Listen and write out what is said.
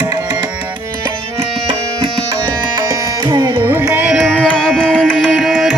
Harrow harrow অবনীর।